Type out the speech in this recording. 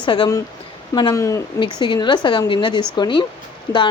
సగం మనం మిక్సీ గిన్నెలో సగం గిన్నె తీసుకొని.